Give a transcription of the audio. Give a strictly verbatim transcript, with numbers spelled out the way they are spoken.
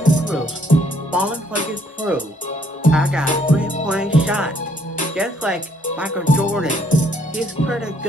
Crew, balling for your crew. I got a three-point shot, just like Michael Jordan. He's pretty good.